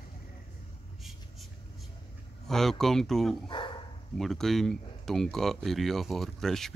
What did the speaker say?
I have come to Madkai Tonca area for fresh.